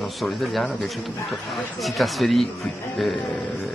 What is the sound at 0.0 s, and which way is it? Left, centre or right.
Speech, centre.